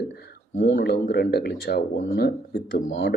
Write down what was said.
மூணில் வந்து ரெண்டை கழிச்சா 1 வித்து மாடு.